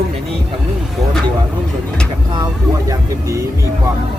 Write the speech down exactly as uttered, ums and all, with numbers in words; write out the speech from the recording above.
ในนี้ครั้งหนึงโกนที่ว่านุ่มตัวนี้จะข้าวตัวอย่างเต็มที่มีความ